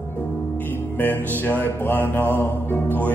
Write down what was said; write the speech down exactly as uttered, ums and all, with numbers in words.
Imens jeg brænder på.